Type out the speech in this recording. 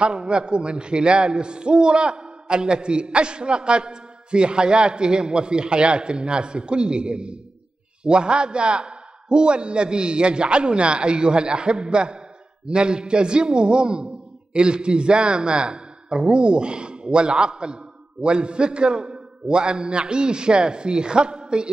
يتحرك من خلال الصورة التي أشرقت في حياتهم وفي حياة الناس كلهم. وهذا هو الذي يجعلنا أيها الأحبة نلتزمهم التزام الروح والعقل والفكر، وأن نعيش في خط.